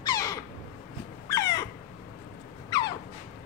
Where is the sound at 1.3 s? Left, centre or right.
Centre.